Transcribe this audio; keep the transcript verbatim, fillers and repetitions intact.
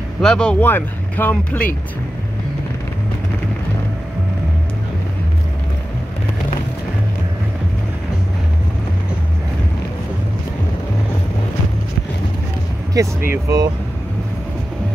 Level one complete. Kiss me, you fool.